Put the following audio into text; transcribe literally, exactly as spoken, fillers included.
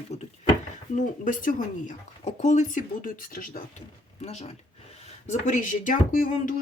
Будуть. Ну, без цього ніяк. Околиці будуть страждати, на жаль. Запоріжжя, дякую вам дуже.